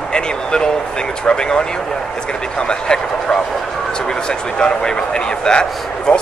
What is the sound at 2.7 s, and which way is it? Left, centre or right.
Speech, centre.